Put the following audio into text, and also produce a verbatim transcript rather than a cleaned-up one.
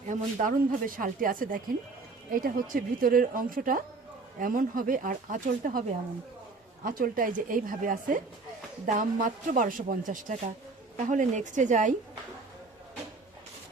এমন দারুণভাবে শালটি আছে দেখেন। এটা হচ্ছে ভিতরের অংশটা এমন হবে, আর আঁচলটা হবে এমন। আঁচলটা এই যে এইভাবে আছে। দাম মাত্র বারোশো পঞ্চাশ টাকা। তাহলে নেক্সটে যাই।